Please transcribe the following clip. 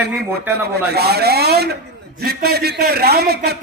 मोठ्यानं बोलायचं. कारण जिथं जिथं रामकथा.